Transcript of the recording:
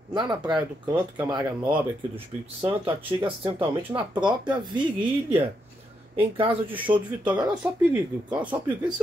Lá na Praia do Canto, que é uma área nobre aqui do Espírito Santo, atire acidentalmente na própria virilha em caso de show de Vitória. Olha só o perigo, olha só o perigo.